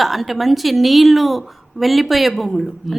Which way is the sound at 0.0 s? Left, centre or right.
Centre.